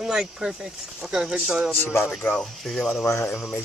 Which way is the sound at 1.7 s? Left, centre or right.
Left.